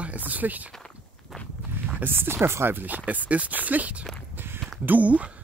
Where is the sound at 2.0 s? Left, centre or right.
Right.